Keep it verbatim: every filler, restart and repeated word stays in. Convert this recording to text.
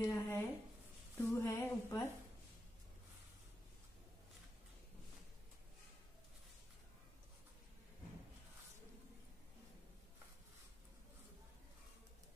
मेरा है टू है ऊपर।